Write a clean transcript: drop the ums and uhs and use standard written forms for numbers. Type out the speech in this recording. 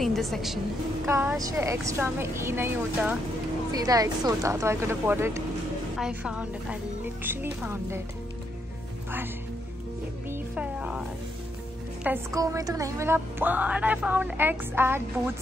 In this section. काश extra में ई नहीं होता, सीधा एक्स होता तो I could have bought it. I found it. I literally found it. पर ये बीफ है यार. टेस्को में तो नहीं मिला, but I found X at Boots.